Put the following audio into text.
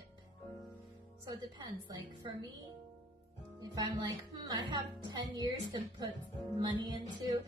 So it depends. Like for me, if I'm like, I have 10 years to put money into,